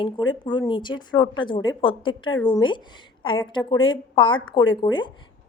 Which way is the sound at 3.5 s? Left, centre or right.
Centre.